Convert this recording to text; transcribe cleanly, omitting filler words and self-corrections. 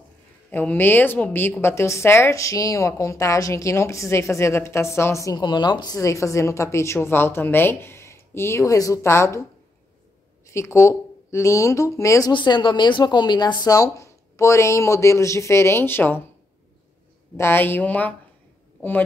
É o mesmo bico, bateu certinho a contagem aqui, não precisei fazer adaptação, assim como eu não precisei fazer no tapete oval também. E o resultado ficou lindo, mesmo sendo a mesma combinação, porém em modelos diferentes, ó. Dá aí uma